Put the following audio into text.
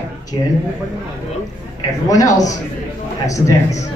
Jin. Everyone else has to dance.